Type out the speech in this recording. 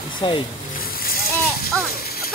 Isso aí. É, ó.